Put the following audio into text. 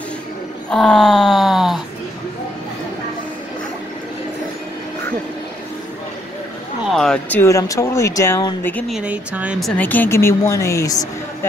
Oh. Oh, dude, I'm totally down. They give me an 8 times, and they can't give me one ace.